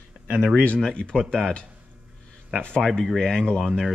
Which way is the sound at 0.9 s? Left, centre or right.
Left.